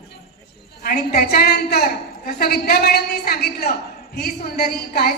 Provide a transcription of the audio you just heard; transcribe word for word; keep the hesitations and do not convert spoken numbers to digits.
आणि त्याच्यानंतर जसं विद्या मॅडमनी सांगितलं, ही सुंदरी काय.